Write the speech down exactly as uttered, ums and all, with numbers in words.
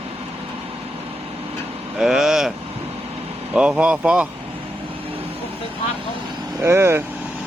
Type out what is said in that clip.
เออ พอพอพอ เออ